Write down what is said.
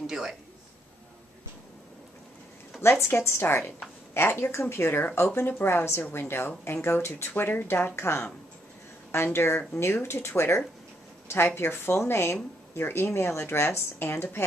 Do it. Let's get started. At your computer, open a browser window and go to twitter.com. Under New to Twitter, type your full name, your email address, and a